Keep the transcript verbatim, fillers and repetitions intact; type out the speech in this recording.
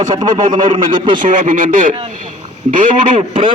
సతమతమవుతున్నారు. మేము చెప్పే సువార్త ఏంటంటే, దేవుడు ప్రేమ.